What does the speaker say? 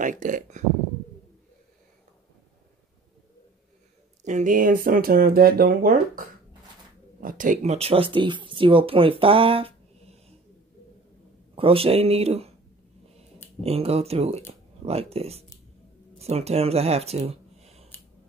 Like that. And then sometimes that don't work. I take my trusty 0.5 crochet needle and go through it like this. Sometimes I have to